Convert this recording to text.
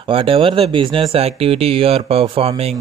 Whatever the business activity you are performing,